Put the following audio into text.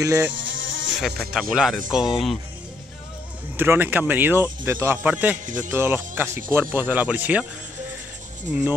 Espectacular, con drones que han venido de todas partes y de todos los casi cuerpos de la policía. No.